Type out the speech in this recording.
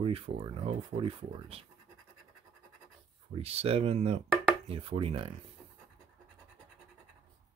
44, no 44s. 47, no, need a 49.